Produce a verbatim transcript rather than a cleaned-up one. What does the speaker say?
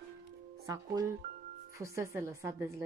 Sacul fusese lăsat dezlegat.